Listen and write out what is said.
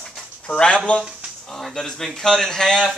Parabola that has been cut in half.